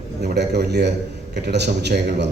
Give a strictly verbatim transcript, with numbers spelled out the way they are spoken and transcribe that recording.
ഇവിടെയൊക്കെ വലിയ കെട്ടിട സമുച്ചയങ്ങൾ വന്നു.